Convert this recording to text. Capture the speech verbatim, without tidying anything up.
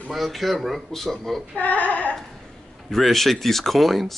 Am I on camera? What's up, Mo? You ready to shake these coins?